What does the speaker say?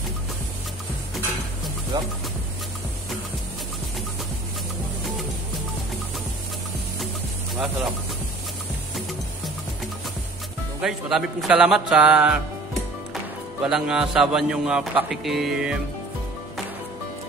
Sarap. Masarap. So guys, marami pong salamat sa walang sawa niyong pakiki.